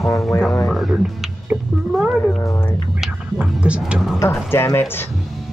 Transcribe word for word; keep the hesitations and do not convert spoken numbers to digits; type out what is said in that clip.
Got murdered. Got murdered. Wait, wait, wait. There's a donut. Ah, damn it.